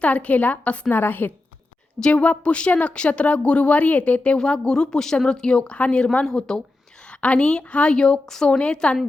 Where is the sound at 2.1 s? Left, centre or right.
Left.